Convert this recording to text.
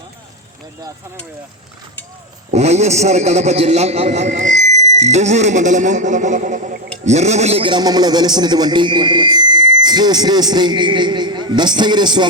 వైఎస్ఆర్ కడప జిల్లా దువ్వూరు మండలము ఎర్రవల్లి గ్రామంలో వెలిసినటువంటి శ్రీ శ్రీ శ్రీ దస్తగిరి స్వామి.